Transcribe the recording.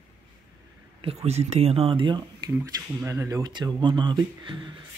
La cuisine تاهي ناضيه كما كتشوفوا معنا، العود تا هو ناضي.